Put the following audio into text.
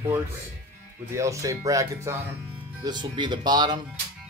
Supports with the L-shaped brackets on them. This will be the bottom.